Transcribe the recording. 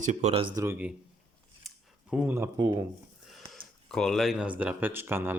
Po raz drugi. Pół na pół. Kolejna zdrapeczka na